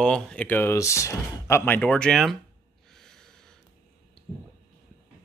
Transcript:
It goes up my door jamb.